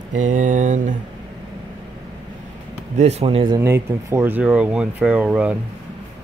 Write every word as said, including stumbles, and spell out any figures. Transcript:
And this one is a Nathan four zero one ferro rod.